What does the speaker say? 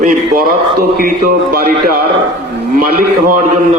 এই বরাদ্দকৃত বাড়িটার মালিক হওয়ার জন্য।